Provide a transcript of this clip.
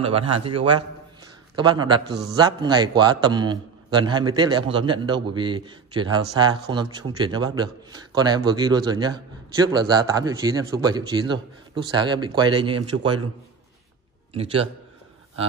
Lại bán hàng cho các bác. Các bác nào đặt giáp ngày quá tầm gần 20 Tết là em không dám nhận đâu, bởi vì chuyển hàng xa không dám không chuyển cho bác được. Con này em vừa ghi luôn rồi nhá. Trước là giá 8,9 triệu em xuống 7,9 triệu rồi. Lúc sáng em định quay đây nhưng em chưa quay luôn. Được chưa?